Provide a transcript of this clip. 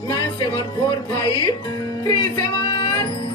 974537।